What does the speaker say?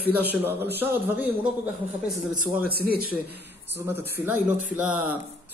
התפילה שלו, אבל שאר הדברים הוא לא כל כך מחפש את זה בצורה רצינית, זאת אומרת, התפילה היא לא תפילה.